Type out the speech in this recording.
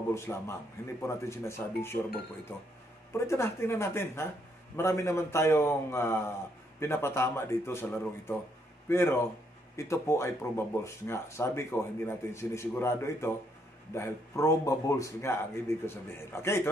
Lamang. Hindi po natin sinasabing sure ball po ito. Pero ito na, tingnan natin, ha? Marami naman tayong pinapatama dito sa larong ito. Pero ito po ay probables nga. Sabi ko, hindi natin sinisigurado ito dahil probables nga ang ibig ko sabihin. Okay, ito.